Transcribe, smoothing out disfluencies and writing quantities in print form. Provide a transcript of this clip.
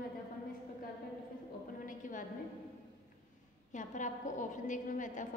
Mehta phone में इस प्रकार का इंटरफेस ओपन होने के बाद में यहाँ पर आपको ऑप्शन देखने में मेहता।